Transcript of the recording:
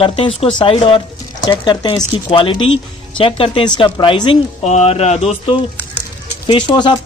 करते हैं इसको साइड और चेक करते हैं इसकी क्वालिटी, चेक करते हैं इसका प्राइसिंग। और दोस्तों फेस वॉश आप